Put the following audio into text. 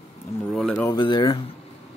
I'm gonna roll it over there.